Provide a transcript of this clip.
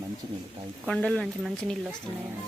మంచినీళ్ళు తాగి. కొండల నుంచి మంచి నీళ్ళు వస్తున్నాయా?